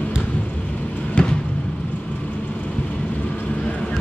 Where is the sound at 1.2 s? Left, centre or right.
Left.